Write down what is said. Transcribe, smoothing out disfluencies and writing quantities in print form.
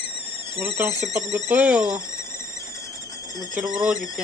Уже там все подготовила. Бутербродики.